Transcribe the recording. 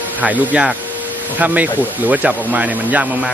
ถ่ายรูปยาก ถ้าไม่ขุดหรือว่าจับออกมาเนี่ยมันยากมากๆ